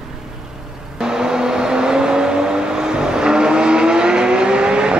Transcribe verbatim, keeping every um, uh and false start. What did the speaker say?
(no speech)